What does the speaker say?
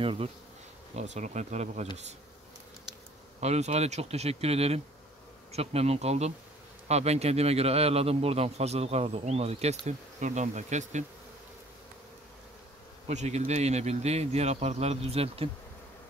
Daha sonra kayıtlara bakacağız. Harun Salih'e çok teşekkür ederim. Çok memnun kaldım. Ha ben kendime göre ayarladım. Buradan fazlalık vardı. Onları kestim. Şuradan da kestim. Bu şekilde inebildi. Diğer aparatları düzelttim.